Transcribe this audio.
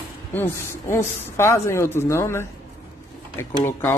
Uns fazem, outros não, né? É colocar